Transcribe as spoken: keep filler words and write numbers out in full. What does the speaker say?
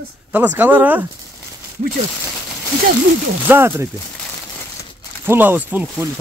तलस colour हा। वुच हज वुच हज। ज़ हत्थ रॉपये। Full house full full.